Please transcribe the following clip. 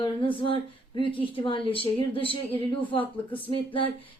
Var. Büyük ihtimalle şehir dışı irili ufaklı kısmetler.